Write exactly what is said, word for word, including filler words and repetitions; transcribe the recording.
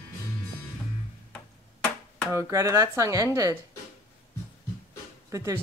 Oh, Greta, that song ended. But there's